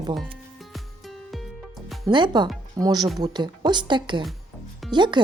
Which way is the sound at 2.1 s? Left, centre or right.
Centre.